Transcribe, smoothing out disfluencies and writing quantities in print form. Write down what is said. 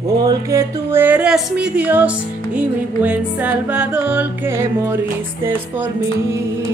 Porque tú eres mi Dios y mi buen Salvador, que moriste por mí.